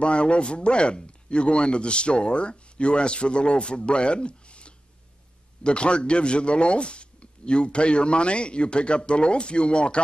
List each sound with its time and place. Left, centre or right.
0.0 s speech: left